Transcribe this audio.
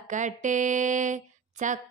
കട്ടേ.